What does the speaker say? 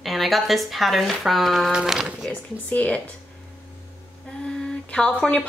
And I got this pattern from, I don't know if you guys can see it, California